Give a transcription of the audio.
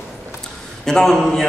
Недавно мне